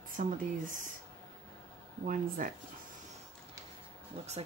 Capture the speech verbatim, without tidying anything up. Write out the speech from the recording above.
Some of these ones that looks like